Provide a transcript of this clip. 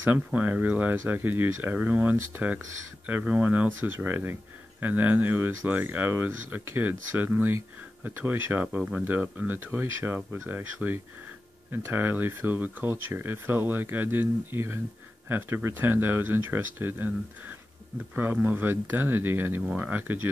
Some point I realized I could use everyone's text, everyone else's writing, and then it was like I was a kid. Suddenly a toyshop opened up, and the toy shop was actually entirely filled with culture. It felt like I didn't even have to pretend I was interested in the problem of identity anymore. I could